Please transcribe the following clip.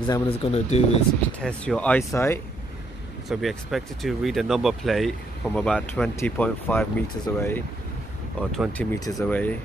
Examiner's going to do is test your eyesight. So be expected to read a number plate from about 20.5 meters away or 20 meters away.